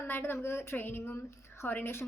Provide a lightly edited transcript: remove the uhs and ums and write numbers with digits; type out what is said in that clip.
നന്നായിട്ട് നമുക്ക് ട്രെയിനിങ്ങും ഓറിയൻറ്റേഷൻ.